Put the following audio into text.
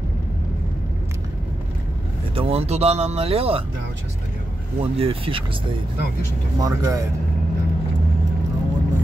Это вон туда нам налево? Да, вот сейчас налево. Вон где фишка стоит. Да, видишь, он тоже моргает. Да. А вон.